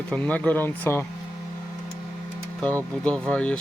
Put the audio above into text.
To na gorąco. Ta obudowa.